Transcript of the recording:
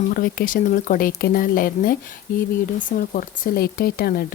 Summer vacation നമ്മൾ കൊടൈക്കനാലിലായിരുന്നു. ഈ videos നമ്മൾ കുറച്ച് ലേറ്റായിട്ടാണ്.